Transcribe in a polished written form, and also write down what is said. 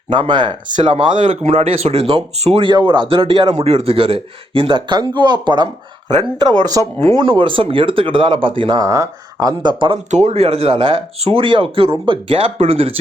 நாம சில மாதங்களுக்கு முன்னாடியே சொல்லியிருந்தோம், சூர்யா ஒரு அதிரடியான முடிவு எடுத்துக்காரு. இந்த கங்குவா படம் 2.5 வருஷம் 3 வருஷம் எடுத்துக்கிட்டதால பார்த்தீங்கன்னா அந்த படம் தோல்வி அடைஞ்சதால சூர்யாவுக்கு ரொம்ப கேப் விழுந்துருச்சு.